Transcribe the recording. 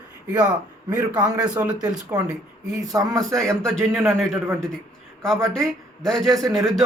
ఇక మీరు కాంగ్రెస్ వాళ్ళు తెలుసుకోండి ఈ సమస్య ఎంత జెన్యున్ అనేటటువంటిది. కాబట్టి దయచేసి నిరుద్యోగ.